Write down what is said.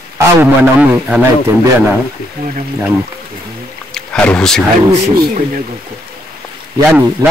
Au mwanaume anayetembea na mke Haruhusiwi. Haruhusiwi. Yaani.